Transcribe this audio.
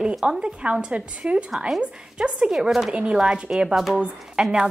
On the counter 2 times just to get rid of any large air bubbles. And now